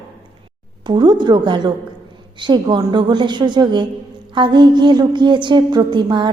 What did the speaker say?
পুরুত রোগা লোক, সে গণ্ডগোলের সুযোগে আগেই গিয়ে লুকিয়েছে প্রতিমার।